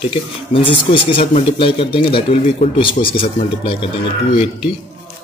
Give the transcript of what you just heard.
ठीक है, मीन्स इसको इसके साथ मल्टीप्लाई कर देंगे, that will be equal to इसको इसके साथ मल्टीप्लाई कर देंगे 280।